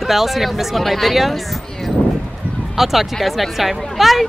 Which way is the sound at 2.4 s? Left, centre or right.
Right.